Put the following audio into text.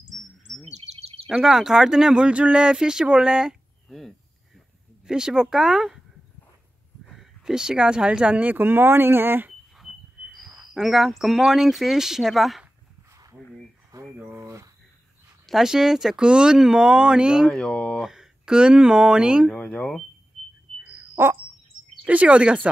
영광, garden에 물 줄래? Fish 볼래? Fish 볼까? Fish가 잘 잤니? Good morning 해. 영광, good morning fish 해봐. 다시, 자, good morning. Good morning. 어? Fish가 어디 갔어?